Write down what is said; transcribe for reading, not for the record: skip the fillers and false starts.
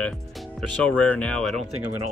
They're so rare now, I don't think I'm gonna